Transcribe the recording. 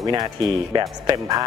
วินาทีแบบ stem ผ้า